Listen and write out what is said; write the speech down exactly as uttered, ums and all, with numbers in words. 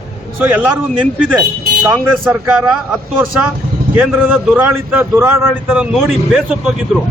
So ಎಲ್ಲರಿಗೂ ನೆನಪಿದೆ, ಕಾಂಗ್ರೆಸ್ ಸರ್ಕಾರ ಹತ್ತು ವರ್ಷ ಕೇಂದ್ರದ ದುರಾಡಳಿತ ದುರಾಡಳಿತ ನೋಡಿ ಬೇಸತ್ತೋಗಿದ್ರು.